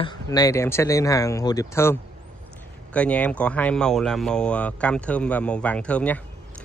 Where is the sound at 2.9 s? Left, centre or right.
Centre.